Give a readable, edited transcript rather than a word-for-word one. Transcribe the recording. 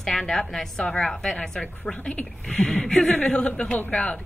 Stand up, and I saw her outfit, and I started crying in the middle of the whole crowd.